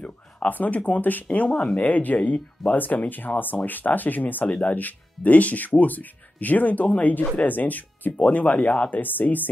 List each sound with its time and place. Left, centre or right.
0.0 s speech: left
8.2 s speech: left
8.9 s speech: left